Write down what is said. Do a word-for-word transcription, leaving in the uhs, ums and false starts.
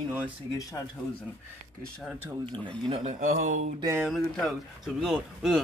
You know what I'm saying? Get shot of toes in. Get shot of toes in there. You know that? Oh damn, look at toes. So we're gonna we're gonna.